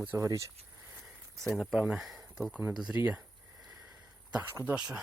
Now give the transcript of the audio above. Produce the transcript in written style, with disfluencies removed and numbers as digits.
Цьогоріч все, напевне, толком не дозріє. Так, шкода, що.